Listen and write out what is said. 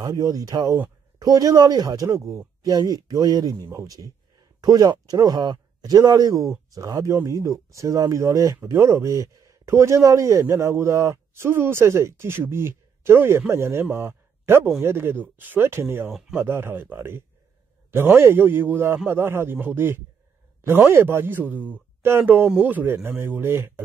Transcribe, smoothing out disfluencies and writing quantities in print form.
ပြောသည်ထားအောင် ထိုအကျဉ်းသားလေးဟာ ကျွန်ုပ်ကိုပြန်၍ပြောရဲလိမ့်မည်မဟုတ်ချေ။ထို့ကြောင့် ကျွန်ုပ်ဟာ အကျဉ်းသားလေးကို စကားပြောမည်လို့စဉ်းစားမိတော့လဲ မပြောတော့ဘဲ ထိုအကျဉ်းသားလေးရဲ့မျက်နှာကိုသာ စူးစူးစိုက်စိုက်ကြည့်ရှုပြီး ကျွန်ုပ်ရဲ့မှတ်ဉာဏ်ထဲမှာ ဓာတ်ပုံရိုက်တဲ့ကဲ့သို့ ဆွဲထင်နေအောင် မှတ်သားထားလိုက်ပါတယ်။၎င်းရဲ့ရုပ်ရည်ကိုသာ မှတ်သားထားသည်မဟုတ်သေး။၎င်းရဲ့ဘာကြီးဆိုသူ တန်တော်မိုးဆိုတဲ့နာမည်ကိုလည်း